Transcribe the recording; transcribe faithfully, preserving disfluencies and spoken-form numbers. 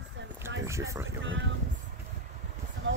Here's your front yard.